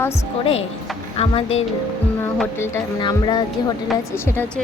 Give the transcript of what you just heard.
Cross করে আমাদের হোটেলটা, মানে আমরা যে হোটেলে আছি সেটা হচ্ছে।